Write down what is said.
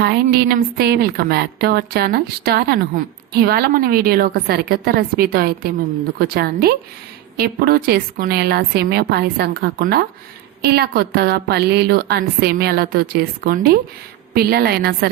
Hi అండి, నమస్తే. Welcome back to our channel star Anuhom. ఇవాళ మన వీడియోలో ఒక సరికొత్త రెసిపీతో అయితే మేము ముందుకు వచ్చానండి. ఎప్పుడూ చేసుకునేలా సేమియా పాయసం కాకుండా ఇలా కొత్తగా పల్లీలు అండ్ సేమియాలతో చేసుకోండి. పిల్లలైనా సరే.